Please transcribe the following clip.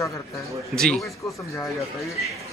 करता है जी। तो इसको समझाया जाता है।